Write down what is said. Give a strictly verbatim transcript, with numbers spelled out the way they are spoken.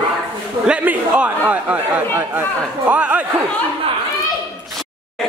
Let me. Alright, alright, alright, alright, alright, alright, alright, alright, cool.